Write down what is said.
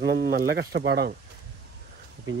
നല്ല കഷ്ടപ്പാടാണ്. അപ്പം.